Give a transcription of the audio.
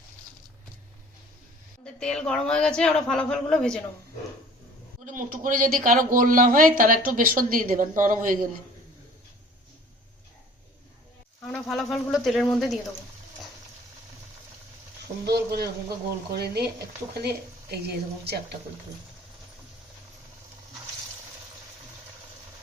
আমাদের তেল গরম হয়ে গেছে, আমরা ফলাফলগুলো ভেজে নেবো। মুঠো করে যদি কারো গোল না হয় তারা একটু বেসন দিয়ে দেবেন নরম হয়ে গেলে। আমরা ফলাফলগুলো তেলের মধ্যে দিয়ে দেবো। সুন্দর করে এরকম করে গোল করে নিয়ে একটুখানি এই যে এরকম চ্যাপটা করে দেবেন।